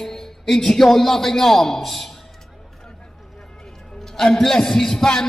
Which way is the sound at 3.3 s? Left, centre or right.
Centre.